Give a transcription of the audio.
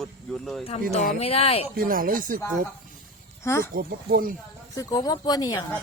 หยุดเลย ทำต่อไม่ได้ ปีหน้าเลยซื้อกบ ฮะ ซื้อกบมาปน ซื้อกบมาปนอีหยัง